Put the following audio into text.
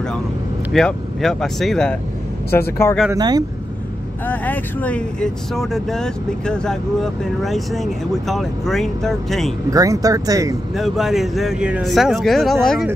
On them. Yep, I see that. So has the car got a name? Actually, it sort of does, because I grew up in racing and we call it Green 13. Green 13. Nobody is there, you know. Sounds good. I like it.